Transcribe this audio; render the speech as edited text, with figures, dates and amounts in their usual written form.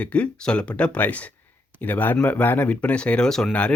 இதுக்கு சொல்லப்பட்ட ப்ரைஸ். இந்த வேனை விற்பனை செய்கிறவர் சொன்னார்.